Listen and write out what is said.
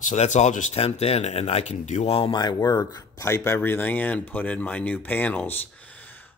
So that's all just temped in, and I can do all my work, pipe everything in, put in my new panels.